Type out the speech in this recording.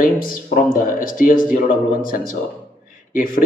Frames from the STS011 sensor. A